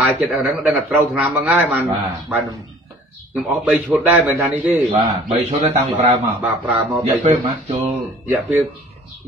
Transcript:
ចិត្តហ្នឹងដឹងតែត្រូវថ្នាំហ្នឹងហើយបានខ្ញុំអស់3ឈុតដែរមិនថានេះទេ បាទ3ឈុតដែរតាំងពីប្រើមក បាទប្រើមករ យៈពេលប៉ុន្មានចូល រយៈពេល។